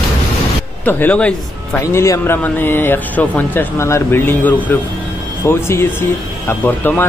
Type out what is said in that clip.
তো hello guys, finally আমরা মানে 150 মালার বিল্ডিংয়ের উপরে পৌঁছে গেছি। আর বর্তমান।